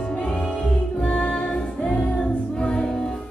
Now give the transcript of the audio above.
Me glance his way.